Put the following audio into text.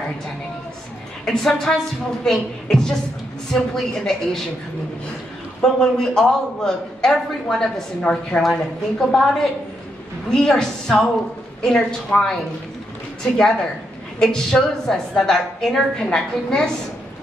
Identities. And sometimes people think it's just simply in the Asian community. But when we all look, every one of us in North Carolina, think about it, we are so intertwined together. It shows us that our interconnectedness.